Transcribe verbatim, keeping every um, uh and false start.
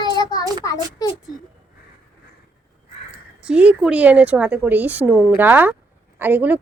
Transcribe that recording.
এরকম আমি পালক পেয়েছি। কি কুড়িয়ে এনেছো হাতে করে? ইস, নোংরা। আর এগুলো।